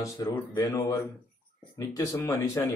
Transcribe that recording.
Route 2 નો વર્ગ. નિત્યસમમાં નિશાની.